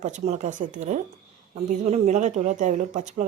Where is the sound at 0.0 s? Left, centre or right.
Right.